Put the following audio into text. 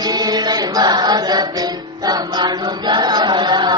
வாத பித்தம் அணுகா.